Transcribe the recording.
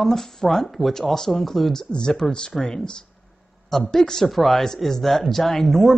On the front, which also includes zippered screens. A big surprise is that ginormous